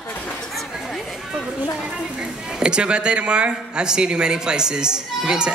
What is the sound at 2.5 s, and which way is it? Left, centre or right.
Speech, centre.